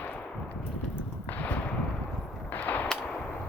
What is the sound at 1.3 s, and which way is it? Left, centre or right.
Gunshot, left.